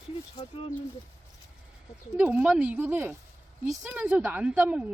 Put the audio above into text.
되게 자주 왔는데. 근데 엄마는 이거를 있으면서도 안 따먹은.